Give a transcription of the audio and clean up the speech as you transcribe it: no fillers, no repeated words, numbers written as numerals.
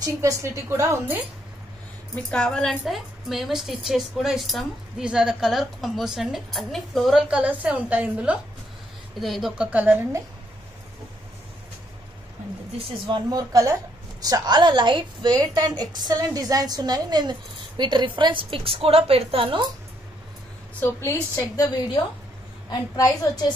Stitching facility కూడా ఉంది. మీకు కావాలంటే మేమే స్టిచ్ చేసి కూడా ఇస్తాము. These are the colour combos అండి. అన్ని ఫ్లోరల్ కలర్సే ఉంటాయి ఇందులో. ఇది ఒక కలర్ అండి. And this is one more colour. చాలా light weight and excellent designs ఉన్నాయి. నేను వీటి రిఫరెన్స్ పిక్స్ కూడా పెడతాను. So please check the video. And price వచ్చేసి